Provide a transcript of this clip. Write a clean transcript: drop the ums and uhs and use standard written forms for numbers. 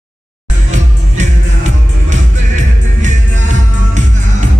Get out of my bed and get out of the house.